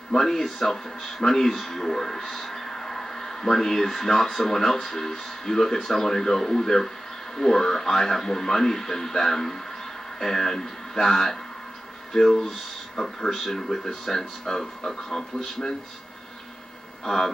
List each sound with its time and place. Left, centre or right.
0.2 s speech: centre